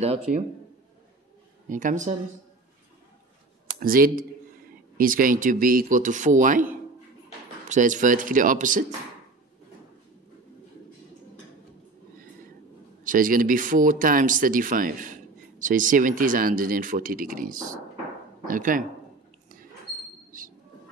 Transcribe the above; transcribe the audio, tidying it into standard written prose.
Out for you. You come, sir. Z is going to be equal to 4y. So it's vertically opposite. So it's going to be 4 times 35. So it's 70 is 140 degrees. Okay.